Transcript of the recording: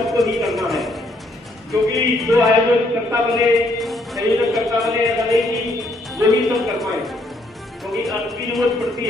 को ही करना है, क्योंकि जो आयोजन करता बने, संयोजक करता बने, ऐसा नहीं कि वो ही सब कर पाए, क्योंकि अर्थ की जरूरत पड़ती।